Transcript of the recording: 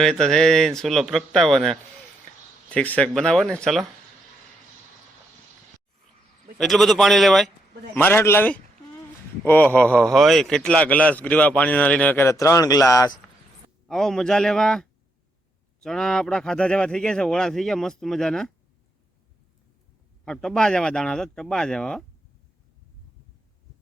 તો છે ચૂલો પ્રગટાવો ને ઠીક છે, બનાવો ને. ચલો, એટલું બધું પાણી લેવાય? મારે હાટ લાવી. ઓહો હો હોય, કેટલા ગ્લાસ ગ્રીવા પાણીના લઈને કરે, ત્રણ ગ્લાસ. આવો મજા લેવા. ચણા આપણા ખાધા જેવા થઈ ગયા છે, ઓળા થઈ ગયા મસ્ત મજાના. આ ટબા જેવા દાણા તો ટબા જેવા.